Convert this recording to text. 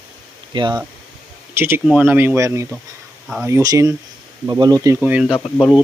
Kaya check muna namin yung wire nito. Ayusin, babalutin kung yung dapat balutin.